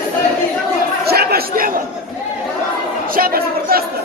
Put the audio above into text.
شاباش، شاباش، زبردست.